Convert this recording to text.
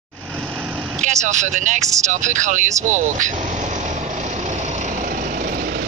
Get off at the next stop at Collier's Walk.